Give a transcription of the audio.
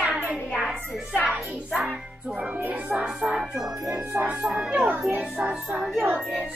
下面的牙齿刷一刷，左边刷刷，左边刷刷，右边刷刷，右边。